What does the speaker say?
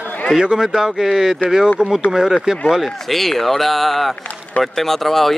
Que yo he comentado que te veo como tus mejores tiempos, ¿vale? Sí, ahora por el tema de trabajo y